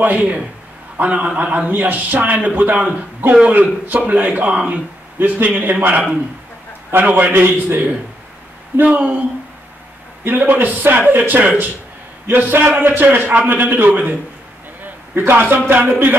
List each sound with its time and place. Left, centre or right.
0.0 s a man's voice: right
10.2 s a man's voice: right
15.1 s a man's voice: right